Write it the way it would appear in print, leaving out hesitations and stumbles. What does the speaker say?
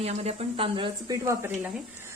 यामध्ये आपण तांदळाचं पीठ वापरलेलं आहे.